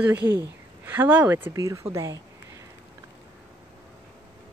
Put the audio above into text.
Hello, it's a beautiful day.